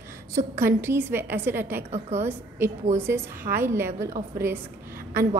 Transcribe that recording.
So countries where acid attack occurs, it poses high level of risk and